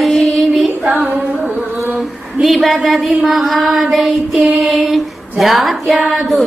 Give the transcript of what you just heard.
जीवितं निपतति महादैत्ये जात्या।